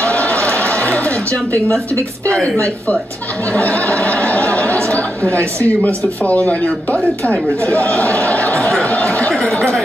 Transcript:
All that jumping must have expanded my foot. And I see you must have fallen on your butt a time or two.